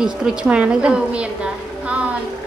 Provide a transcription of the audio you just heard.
ក្រូចឆ្មាហ្នឹងទៅ មានតាហើយ។